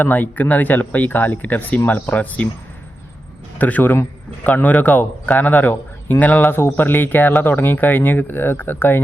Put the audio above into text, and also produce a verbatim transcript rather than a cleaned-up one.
നയിക്കുന്നത് ചിലപ്പോൾ ഈ കാലിക്കറ്റ് എഫ് സിയും മലപ്പുറം എഫ് സിയും തൃശ്ശൂരും കണ്ണൂരൊക്കെ ആവും. കാരണം എന്താ അറിയോ, ഇങ്ങനെയുള്ള സൂപ്പർ ലീഗ് കേരള തുടങ്ങിക്കഴിഞ്ഞ് കഴിഞ്ഞാൽ.